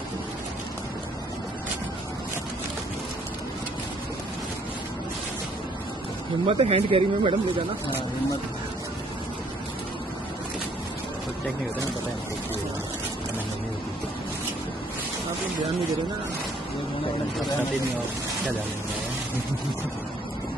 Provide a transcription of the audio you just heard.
हिम्मत है hand carry में मैडम ले जाना। हाँ हिम्मत। तो चेक नहीं होता ना, पता है हमको कि नहीं होती। आप लोग ध्यान नहीं दे रहे ना। नहीं और क्या ध्यान देना है।